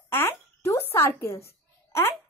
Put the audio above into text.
and two circles and